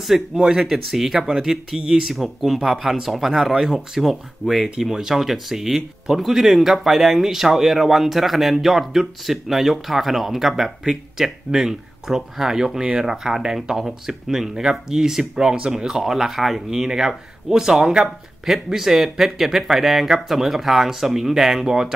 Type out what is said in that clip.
ศึกมวยไทย7สีครับวันอาทิตย์ที่ 26 กุมภาพันธ์ 2566 เวทีมวยช่อง7สีผลคู่ที่1ครับฝ่ายแดงนิชาวเอราวัณชนะคะแนนยอดยุทธสิทธินายกท่าขนอมครับแบบพลิก 7-1 ครบ 5 ยกในราคาแดงต่อ 61 นะครับ 20 รองเสมอขอราคาอย่างนี้นะครับคู่2ครับเพชรวิเศษเพชรเกตเพชรฝ่ายแดงครับเสมอกับทางสมิงแดงว.